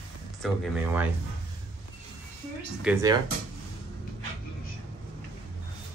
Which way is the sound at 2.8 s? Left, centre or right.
Centre.